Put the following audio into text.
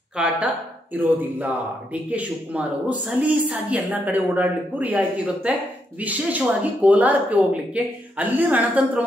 ಕಾಟ ಇರೋದಿಲ್ಲ. DK Shivakumar ಅವರು ಸಲೀಸಾಗಿ ಎಲ್ಲ ಕಡೆ ಓಡಾಡ್ಲಿಕ್ಕೂ ರಿಯಾಯಿತಿ ಇರುತ್ತೆ. ವಿಶೇಷವಾಗಿ ಕೋಲಾರಕ್ಕೆ ಹೋಗ್ಲಿಕ್ಕೆ ಅಲ್ಲಿ ರಣತಂತ್ರ.